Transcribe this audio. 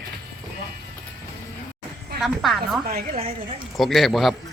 ตำป่าเนาะ ครกแรกบ่ครับ